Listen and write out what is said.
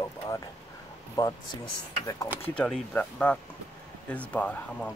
Bad, but since the computer read that that is bad, I'm gonna